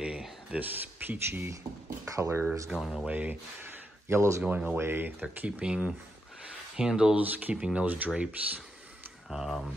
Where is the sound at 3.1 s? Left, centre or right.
Right.